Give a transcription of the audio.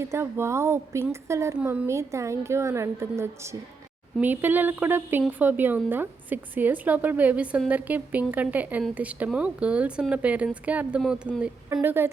Wow, pink colour mummy, thank you అని అంటుంది వచ్చి. మీ పిల్లలకు కూడా పింక్ ఫోబియా ఉందా? 6 ఇయర్స్ లోపల బేబీస్ అందరికీ పింక్ అంటే ఎంత ఇష్టమో గర్ల్స్ ఉన్న పేరెంట్స్కి అర్థమవుతుంది. పండుగ అయితే.